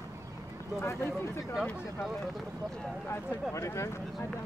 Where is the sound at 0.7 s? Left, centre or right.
Left.